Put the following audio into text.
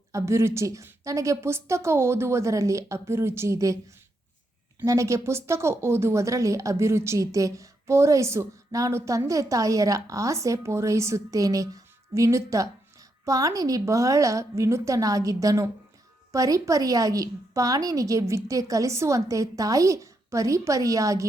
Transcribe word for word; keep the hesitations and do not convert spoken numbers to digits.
ಅಭಿರುಚಿ. ನನಗೆ ಪುಸ್ತಕ ಓದುವುದರಲ್ಲಿ ಅಭಿರುಚಿ ಇದೆ. ನನಗೆ ಪುಸ್ತಕ ಓದುವುದರಲ್ಲಿ ಅಭಿರುಚಿ ಇದೆ. ಪೂರೈಸು. ನಾನು ತಂದೆ ತಾಯಿಯರ ಆಸೆ ಪೂರೈಸುತ್ತೇನೆ. ವಿನೂತ. ಪಾಣಿನಿ ಬಹಳ ವಿನೂತನಾಗಿದ್ದನು. ಪರಿಪರಿಯಾಗಿ ಪಾಣಿನಿಗೆ ವಿದ್ಯೆ ಕಲಿಸುವಂತೆ ತಾಯಿ ಪರಿಪರಿಯಾಗಿ.